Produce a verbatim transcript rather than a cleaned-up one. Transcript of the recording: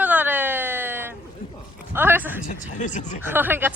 잘해. 아, 그래서 그러니까.